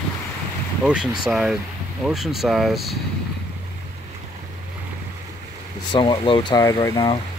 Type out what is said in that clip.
Oceansize. It's somewhat low tide right now.